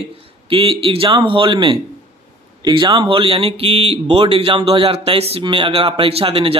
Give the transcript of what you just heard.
कि exam hall में, exam hall यानी कि बोर्ड एग्जाम 2023 में अगर आप परीक्षा देने जा